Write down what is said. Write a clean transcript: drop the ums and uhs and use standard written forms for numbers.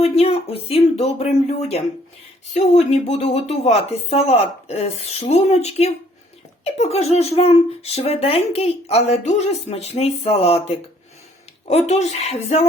Дня усім добрим людям! Сьогодні буду готувати салат з шлуночків і покажу ж вам швиденький, але дуже смачний салатик. Отож, взяла.